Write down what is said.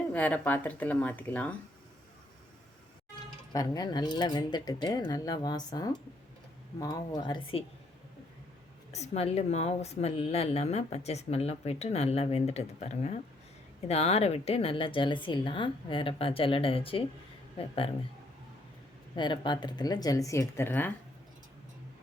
வேறு பாத்திரத்தில் மாற்றிக்கலாம். பாருங்கள், நல்லா வெந்துட்டுது. நல்லா வாசம், மாவு அரிசி ஸ்மெல்லு, மாவு ஸ்மெல்லாம் இல்லாமல் பச்சை ஸ்மெல்லாம் போயிட்டு நல்லா வெந்துட்டுது பாருங்கள். இதை ஆற விட்டு நல்லா ஜலசிடலாம். வேறு ஜல்லடை வச்சு பாருங்கள், வேறு பாத்திரத்தில் ஜலசி எடுத்துடுறேன்.